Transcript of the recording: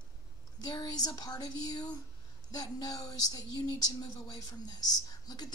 There is a part of you that knows that you need to move away from this. Look at